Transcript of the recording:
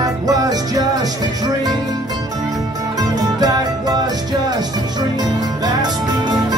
Was just a dream. That was just a dream. That's me.